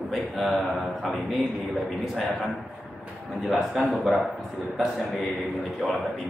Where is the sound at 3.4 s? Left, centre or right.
Centre.